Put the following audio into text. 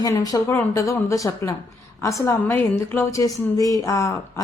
నిమిషాలు కూడా ఉంటుందో ఉండదో చెప్పలేం. అసలు ఆ అమ్మాయి ఎందుకు లవ్ చేసింది?